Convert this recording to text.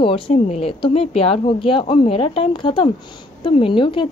और से मिले, तुम्हें प्यार हो गया और मेरा टाइम ख़त्म। तो मिन्यू कहती।